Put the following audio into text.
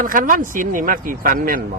คันวันศีลนี่มักสิฝันแม่นบ่